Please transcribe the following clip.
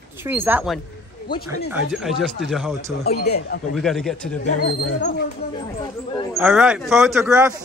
Tree is that one? Which one is that? I just did the whole tour. Oh, you did? Okay. But we got to get to the berry world. All right, photograph.